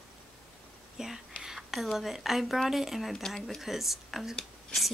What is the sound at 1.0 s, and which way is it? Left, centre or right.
Speech, centre.